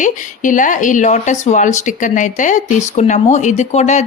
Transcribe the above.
ఇలా ఈ lotus wall స్టిక్కర్ని అయితే తీసుకున్నాము. ఇది కూడా.